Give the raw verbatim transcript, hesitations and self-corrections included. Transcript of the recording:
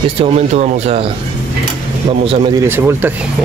En este momento vamos a, vamos a medir ese voltaje.